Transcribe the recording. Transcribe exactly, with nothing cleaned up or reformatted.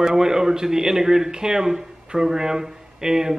I went over to the integrated cam program and